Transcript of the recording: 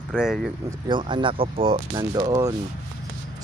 Yung anak ko po nandoon.